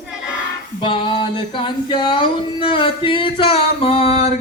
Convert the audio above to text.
बालकांच्या उन्नतीचा मार्ग.